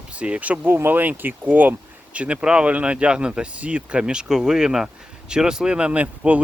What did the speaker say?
Якщо був маленький ком, чи неправильно одягнута сітка, мішковина, чи рослина не